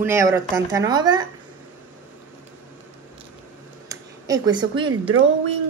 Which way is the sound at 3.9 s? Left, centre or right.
Centre.